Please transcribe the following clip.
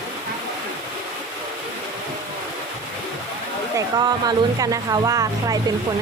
แต่ก็มาลุ้นกันนะคะว่าใครเป็นคน